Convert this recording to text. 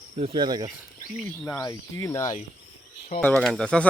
পেয়ারা গাছ কি নাই কি নাই সব বাগানটা। চাচা।